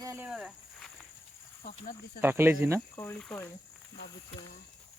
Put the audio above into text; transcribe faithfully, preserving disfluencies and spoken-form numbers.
आले बघा. स्वप्नात दिसत. टाकल्याची ना? कोवळी कोवळी बाबूच्या.